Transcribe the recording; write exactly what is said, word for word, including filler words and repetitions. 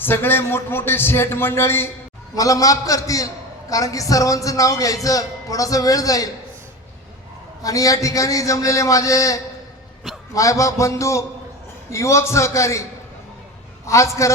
सगळे मोठमोठे शेठ मंडळी मला माफ करतील, कारण की सर्वांचं नाव घ्यायचं थोडासा वेळ जाईल. आणि या ठिकाणी जमलेले माझे मायबाप बंधू, युवक सहकारी, आज खरं.